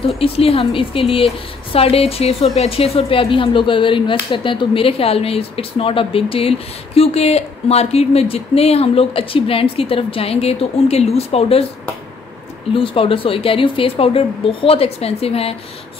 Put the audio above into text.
तो इसलिए हम इसके लिए 650 रुपया, 600 रुपया भी हम लोग अगर इन्वेस्ट करते हैं तो मेरे ख्याल में it's not a big deal, क्योंकि मार्केट में जितने हम लोग अच्छी ब्रांड्स की तरफ जाएंगे तो उनके loose powder sorry कह रही हूँ, फेस पाउडर बहुत एक्सपेंसिव हैं।